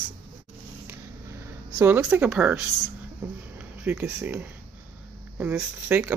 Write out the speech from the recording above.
So it looks like a purse, if you can see. And it's thick.